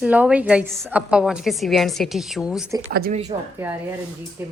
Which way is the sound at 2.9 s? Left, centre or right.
Right.